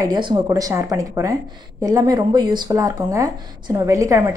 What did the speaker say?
Ideas உங்கள் கூட share பண்ணிக்க போகிறேன். எல்லாமே ரொம்ப யூஸ்ஃபுல்லாக இருக்குங்க. ஸோ நம்ம வெள்ளிக்கிழமை.